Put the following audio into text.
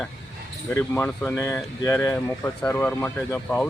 ગરીબ માણસોને જ્યારે મફત સારવાર માટે જ.